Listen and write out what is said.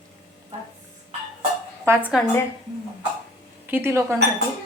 5 कांड्या किती लोकांसाठी?